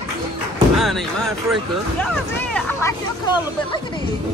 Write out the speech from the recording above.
Mine ain't mine fresh though. Yours is. I like your color, but look at this.